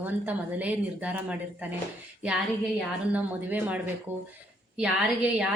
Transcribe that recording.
ಭಗವಂತ ಮೊದಲೇ ನಿರ್ಧಾರ ಮಾಡಿರ್ತಾನೆ. ಯಾರಿಗೆ ಯಾರನ್ನು ಮದುವೆ ಮಾಡಬೇಕು, ಯಾರಿಗೆ.